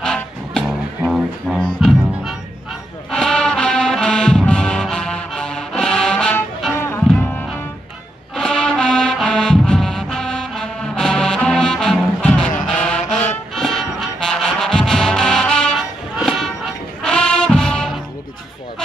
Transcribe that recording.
Flag is a little bit too far.